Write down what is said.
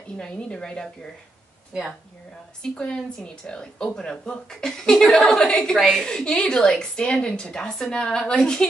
You know, you need to write up your sequence. You need to like open a book, you know, like, right. You need to like stand in Tadasana, like, you